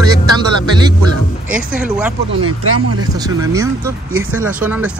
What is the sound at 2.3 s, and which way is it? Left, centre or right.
Speech, right.